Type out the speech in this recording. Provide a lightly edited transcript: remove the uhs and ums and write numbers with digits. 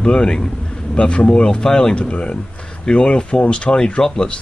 Burning, but from oil failing to burn. The oil forms tiny droplets.